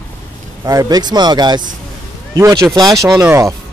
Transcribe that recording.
All right, big smile, guys. You want your flash on or off?